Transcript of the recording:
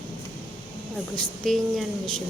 Augustinian Mission.